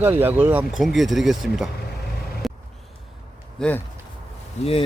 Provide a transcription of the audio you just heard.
가리 약을 한번 공개해 드리겠습니다. 네, 이.